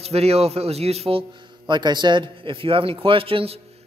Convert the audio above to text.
This video if it was useful. Like I said, if you have any questions,